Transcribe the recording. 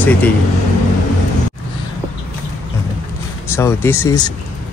City. So this is